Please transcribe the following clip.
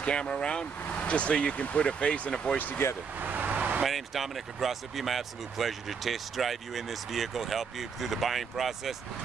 Camera around just so you can put a face and a voice together. My name's Dominic LaGrassa. It'd be my absolute pleasure to test drive you in this vehicle, help you through the buying process.